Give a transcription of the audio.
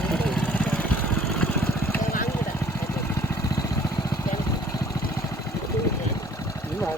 வாங்குடா.